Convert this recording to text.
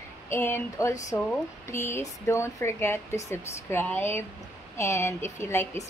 And also, please don't forget to subscribe. And if you like this